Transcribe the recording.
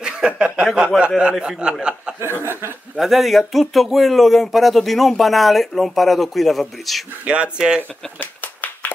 Diego guarderà le figure. La dedica, tutto quello che ho imparato di non banale l'ho imparato qui da Fabrizio. Grazie.